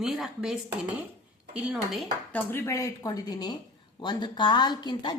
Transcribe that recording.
ನೀರು ಹಾಕಿ ಬೇಯಿಸ್ತೀನಿ. ಇಲ್ಲಿ ನೋಡಿ, ತೊಗರಿಬೇಳೆ ಇಟ್ಕೊಂಡಿದ್ದೀನಿ. ಒಂದು ಕಾಲ್ಕಿಂತ.